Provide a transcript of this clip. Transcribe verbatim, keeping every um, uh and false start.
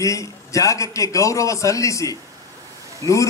ಈ ಜಾಗಕ್ಕೆ ಗೌರವ ಸಲ್ಲಿಸಿ ನೂರು.